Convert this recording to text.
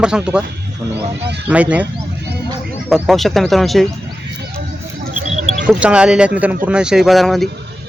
Number सांगतो का? माहीत नाही का? पाहू शकता मित्रांनो, शेळी खूप चांगल्या आलेल्या आहेत मित्रांनो पूर्ण शेळी बाजारामध्ये.